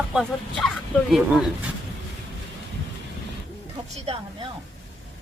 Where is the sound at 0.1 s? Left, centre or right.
Centre.